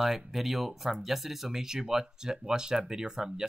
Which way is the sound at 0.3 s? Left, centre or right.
Centre.